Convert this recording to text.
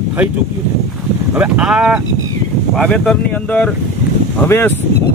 થઈ ચૂક્યું છે. હવે આ વાવેતરની અંદર હવે